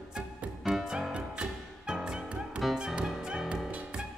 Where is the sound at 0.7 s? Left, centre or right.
Centre.